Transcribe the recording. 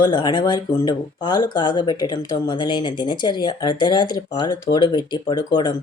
ఆడవారికి ఉండవు. పాలు కాగబెట్టడంతో మొదలైన దినచర్య అర్ధరాత్రి పాలు తోడుబెట్టి పడుకోవడం.